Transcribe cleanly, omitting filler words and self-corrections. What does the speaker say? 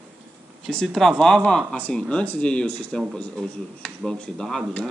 Que se travava, assim, antes de ir o sistema, os bancos de dados, né?